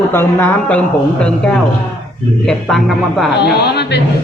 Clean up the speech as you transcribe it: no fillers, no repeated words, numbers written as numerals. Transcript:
เติมน้ำเติมผงเติมแก้ว เก็บตังค์ทำความสะอาดเนี่ย อ๋อ มันเป็น